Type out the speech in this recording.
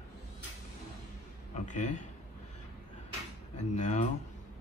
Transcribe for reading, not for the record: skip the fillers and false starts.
Okay, and now.